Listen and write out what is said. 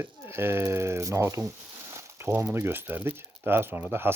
Nohutun tohumunu gösterdik. Daha sonra da.